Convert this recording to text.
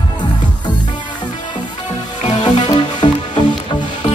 (no speech)